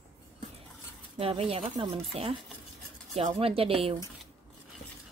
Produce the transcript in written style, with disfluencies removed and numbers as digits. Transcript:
Rồi bây giờ bắt đầu mình sẽ trộn lên cho đều.